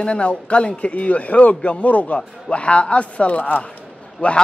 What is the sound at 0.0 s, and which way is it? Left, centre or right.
A man's voice, left.